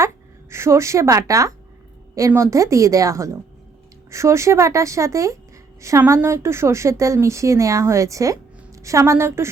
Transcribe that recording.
সর্ষে বাটা এর মধ্যে দিয়ে দেওয়া হলো। সর্ষে বাটার সাথে সামান্য একটু সর্ষের তেল মিশিয়ে নেওয়া হয়েছে। সামান্য একটু।